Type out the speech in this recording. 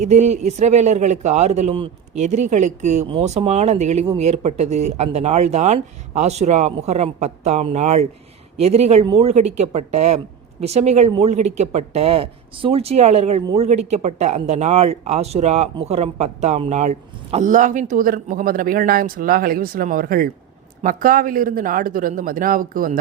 இதில் இஸ்ரவேலர்களுக்கு ஆறுதலும் எதிரிகளுக்கு மோசமான அந்த இழிவும் ஏற்பட்டது. அந்த நாள்தான் ஆஷுரா முஹர்ரம் 10ஆம் நாள். எதிரிகள் மூழ்கடிக்கப்பட்ட, விஷமிகள் மூழ்கடிக்கப்பட்ட, சூழ்ச்சியாளர்கள் மூழ்கடிக்கப்பட்ட அந்த நாள் ஆஷுரா முஹர்ரம் 10ஆம் நாள். அல்லாஹ்வின் தூதர் முகமது நபிகள் நாயகம் ஸல்லல்லாஹு அலைஹி வஸல்லம் அவர்கள் மக்காவிலிருந்து நாடு துறந்து மதினாவுக்கு வந்தார்.